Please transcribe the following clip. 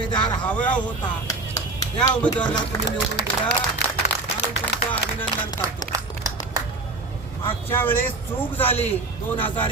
उमेदवार हवा होता त्या उमेदवाराला तुम्ही निवडून दिलं म्हणून तुमचं अभिनंदन करतो. मागच्या वेळेस चूक झाली 2000.